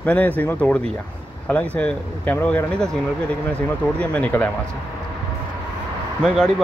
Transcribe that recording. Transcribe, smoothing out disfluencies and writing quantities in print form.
मैंने सिग्नल तोड़ दिया, हालांकि कैमरा वगैरह नहीं था सिग्नल पे, लेकिन मैंने सिग्नल तोड़ दिया, मैं निकल आया वहाँ से। मैं गाड़ी।